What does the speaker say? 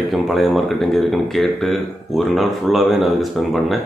பழைய மார்க்கெட் எங்கே இருக்குன்னு கேட்டு ஒரு நாள் ஃபுல்லாகவே நான் அதுக்கு ஸ்பெண்ட் பண்ணேன்.